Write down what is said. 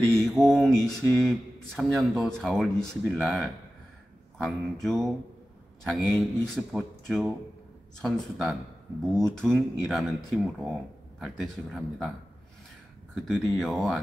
2023년도 4월 20일 날 광주 장애인 e스포츠 선수단 무등이라는 팀으로 발대식을 합니다. 그들이요.